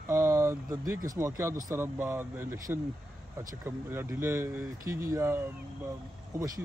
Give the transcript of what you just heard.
د دې قسم واقعاتو سره به د الیکشن چې کوم یا ډیلې کیږي یا وبشي.